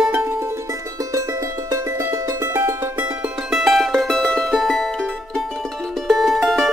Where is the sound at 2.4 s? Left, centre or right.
Right.